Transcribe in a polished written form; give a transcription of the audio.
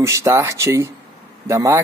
O start aí da máquina.